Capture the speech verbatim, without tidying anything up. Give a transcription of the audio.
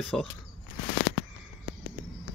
Einfach.